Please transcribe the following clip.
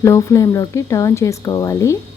లో ఫ్లేమ్లోకి టర్న్ చేసుకోవాలి.